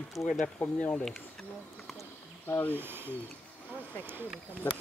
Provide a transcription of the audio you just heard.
Pourrait la promener en laisse. Ah oui, oui. Oh, sacré, elle est quand même.